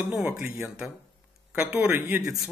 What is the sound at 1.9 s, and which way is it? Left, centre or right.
Speech, right.